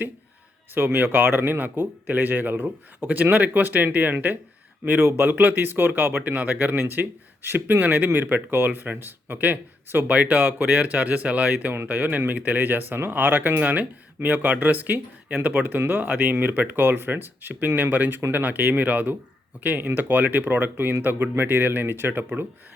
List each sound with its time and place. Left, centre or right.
0.7 s a man's voice: right
4.9 s speech: right
5.2 s a man's voice: right